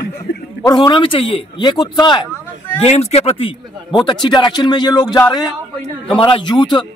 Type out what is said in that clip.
और होना भी चाहिए। ये एक उत्साह है गेम्स के प्रति, बहुत अच्छी डायरेक्शन में ये लोग जा रहे हैं। हमारा यूथ।